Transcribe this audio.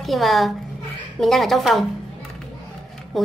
Khi mà mình đang ở trong phòng.